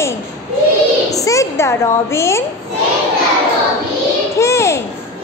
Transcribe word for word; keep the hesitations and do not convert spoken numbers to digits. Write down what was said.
Said the robin. Think.